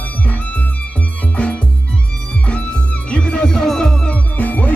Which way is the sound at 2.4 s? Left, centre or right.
Left.